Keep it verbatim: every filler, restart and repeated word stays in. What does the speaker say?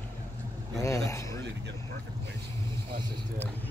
Yeah. Get up so early to get a parking place. Just wants us to.